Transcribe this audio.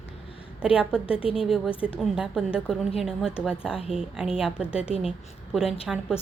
तर या पद्धतीने व्यवस्थित उंडा बंद करून घेणं महत्त्वाचं आहे आणि या पद्धतीने पुरण छान.